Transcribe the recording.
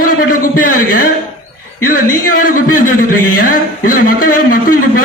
ஊறப்பட்ட குப்பையா இருக்கு. இதுல நீங்க வேற குப்பையை சேர்த்துட்டு இருக்கீங்க. இதுல மக்கள் வேற மக்கள் குப்பை.